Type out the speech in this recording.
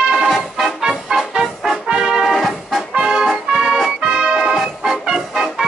(no speech)